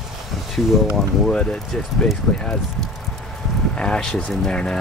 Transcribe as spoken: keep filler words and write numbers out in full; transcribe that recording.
I'm too low on wood. It just basically has ashes in there now.